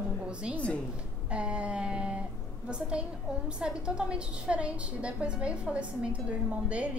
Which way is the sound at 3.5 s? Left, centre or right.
Centre.